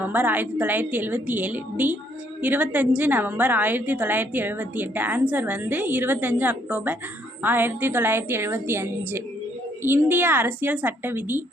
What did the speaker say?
November 1977, D 25 November 1978. Answer வந்து 25 October 1975. இந்திய அரசியல் சட்ட விதி.